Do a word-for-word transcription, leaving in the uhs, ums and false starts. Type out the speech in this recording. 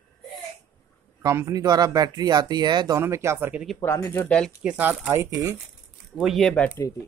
Company द्वारा battery आती है, दोनों में क्या फ़र्क है। देखिए पुरानी जो डेल के साथ आई थी वो ये बैटरी थी।